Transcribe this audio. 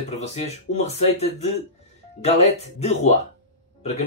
Para vocês uma receita de galette de roi. Para quem